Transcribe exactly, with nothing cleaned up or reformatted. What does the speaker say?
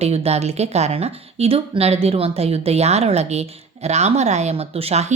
ಯುದ್ಧ ಆಗಲಿಕ್ಕೆ ಕಾರಣ. ಇದು ನಡೆದಿರುವಂಥ ಯುದ್ಧ ಯಾರೊಳಗೆ? ರಾಮರಾಯ ಮತ್ತು ಶಾಹಿ.